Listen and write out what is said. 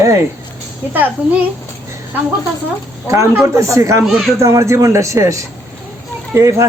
এই। কিতা তুমি কাম করতেছো? কাম করতেছি, কাম করতে তো আমার জীবনটা শেষ। এই।